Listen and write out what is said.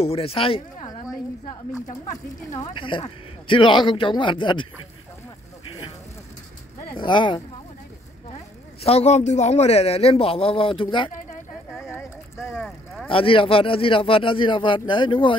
Đủ để xay. Mình sợ mình chóng mặt chứ nó chóng mặt. Chứ nó không chóng mặt thật. À. Sau gom túi bóng vào để lên bỏ vào thùng rác. A Di Đà Phật, A Di Đà Phật, A Di Đà Phật. Đấy, đúng rồi.